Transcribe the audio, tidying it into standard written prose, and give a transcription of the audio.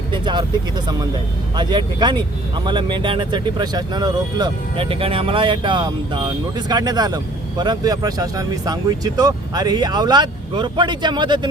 त्यांचे आर्थिक हितसंबंध आहे. आज या ठिकाणी आम्हाला मेंढ्या आणण्यासाठी प्रशासनानं रोखलं, या ठिकाणी आम्हाला या नोटीस काढण्यात आलं. परंतु या प्रशासनाला मी सांगू इच्छितो, अरे ही अवलाद घोरपडीच्या मदतीने.